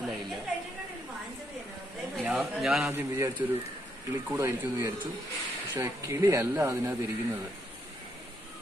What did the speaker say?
ഇല്ല. ഞാൻ ആദ്യം വിചാരിച്ചൊരു കിളിക്കൂടായിരിക്കും എന്ന് വിചാരിച്ചു. പക്ഷെ കിളിയല്ല അതിനകത്ത് ഇരിക്കുന്നത്.